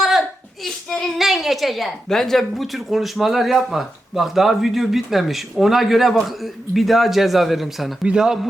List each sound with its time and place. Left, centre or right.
0.0 s a sound: centre
0.9 s child singing: centre
1.2 s speech: centre
8.0 s a man's voice: centre